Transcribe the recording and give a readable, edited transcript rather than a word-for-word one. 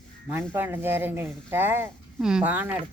மண்பாண்டம் செய்கிறவங்கக்கிட்ட பானை எடுத்து.